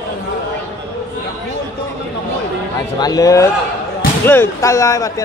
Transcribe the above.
ហើយសវណ្ណលើកទៅហើយបាទ។